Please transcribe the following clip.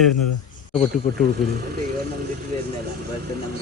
വരുന്നത്? പെട്ട് കൊടുക്കൂലേ? ദൈവം നമ്പിട്ട് വരുന്നല്ല, അമ്പലത്തിൽ.